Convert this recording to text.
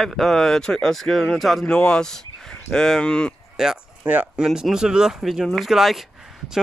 Og tryk og skriv en kommentar til Nora også. Ja, men nu så videre videoen. Nu skal like.